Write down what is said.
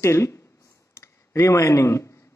Still remaining.